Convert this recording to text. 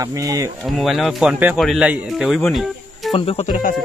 আমি mobile number PhonePe করিলাই, তে অইবো নি? ফোনপে কত টেকা আছে?